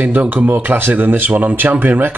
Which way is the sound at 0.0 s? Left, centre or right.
Right.